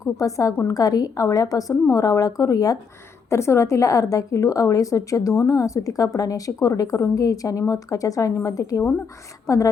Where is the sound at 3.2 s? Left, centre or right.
Left.